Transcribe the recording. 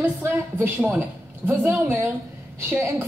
12 ו-8, וזה אומר שהם